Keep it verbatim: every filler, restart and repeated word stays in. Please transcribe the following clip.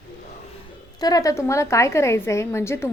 तर आता तुम्हाला काय करायचं आहे म्हणजे तुम.